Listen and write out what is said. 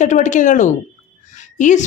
ಚಟುವಟಿಕೆಗಳು. ಈ.